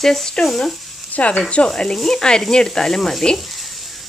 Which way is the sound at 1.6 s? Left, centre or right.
Centre.